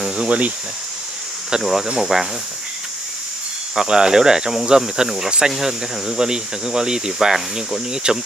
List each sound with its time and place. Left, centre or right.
0.1 s speech: right
1.5 s speech: centre
3.7 s speech: centre